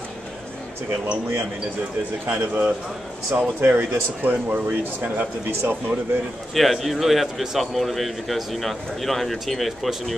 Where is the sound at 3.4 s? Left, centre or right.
Right.